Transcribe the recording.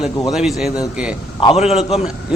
உதவி செய்ததற்கு அவர்களுக்கும்.